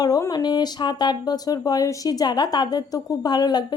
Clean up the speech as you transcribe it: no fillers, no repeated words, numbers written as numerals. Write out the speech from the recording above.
মানে 7-8 বছর বয়সী যারা, তাদের তো খুব ভালো লাগবে।